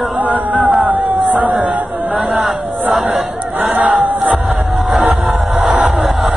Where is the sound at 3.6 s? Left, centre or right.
Right.